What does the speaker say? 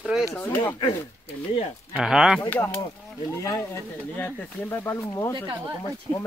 Elías. Ajá. Como Elías este siempre es balumoso, como come.